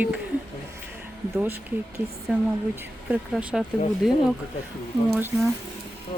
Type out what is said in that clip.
Дошки якісь, це, мабуть, прикрашати будинок можна.